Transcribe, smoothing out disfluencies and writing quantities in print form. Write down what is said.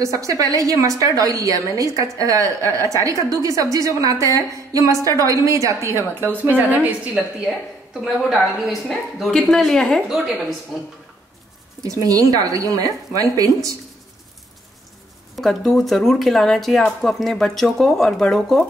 तो सबसे पहले ये मस्टर्ड ऑयल लिया मैंने। इसका अचारी कद्दू की सब्जी जो बनाते हैं ये मस्टर्ड ऑयल में ही जाती है, मतलब उसमें ज्यादा टेस्टी लगती है। तो मैं वो डाल रही हूँ इसमें। कितना लिया है? 2 टेबल स्पून। इसमें हींग डाल रही हूँ मैं 1 पिंच। कद्दू जरूर खिलाना चाहिए आपको अपने बच्चों को और बड़ों को।